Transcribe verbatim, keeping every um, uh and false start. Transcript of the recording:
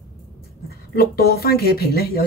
淥到番茄皮咧有。